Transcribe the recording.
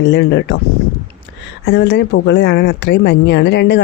സ്മെല്ലുണ്ട് കേട്ടോ. അതുപോലെ തന്നെ പൂക്കൾ കാണാൻ അത്രയും ഭംഗിയാണ്. രണ്ട്.